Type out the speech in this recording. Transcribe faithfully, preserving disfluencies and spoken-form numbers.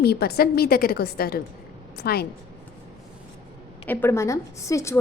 మీ person మీ దగ్గరకు వస్తారు. Fine. ఇప్పుడు మనం స్విచ్.